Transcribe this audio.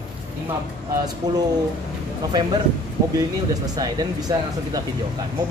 10 November mobil ini udah selesai dan bisa langsung kita videokan.